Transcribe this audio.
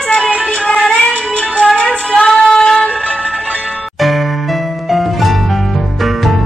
A replicar en mi corazón.